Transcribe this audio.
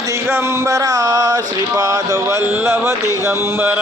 Digambara, Shripad Vallabh Digambara.